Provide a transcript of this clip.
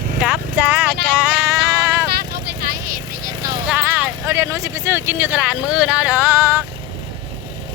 ກັບຈ້າ ກັບ. เขาไปขายเห็ดแต่อย่าต่อ ຈ້າ เดี๋ยวหนูสิไปซื้อกินอยู่ตลาดมื้ออื่นเอาดอก.